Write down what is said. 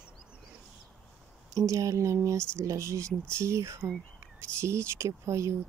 Идеальное место для жизни. Тихо, птички поют.